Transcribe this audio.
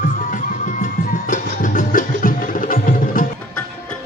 (no speech)